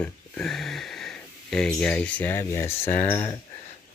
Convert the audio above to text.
Oke guys ya, biasa.